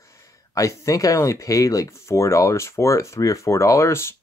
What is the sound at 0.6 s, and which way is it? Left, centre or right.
Speech, left.